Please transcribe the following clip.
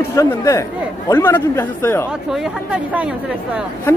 주셨는데 네. 얼마나 준비하셨어요? 아, 저희 한 달 이상 연습했어요. 한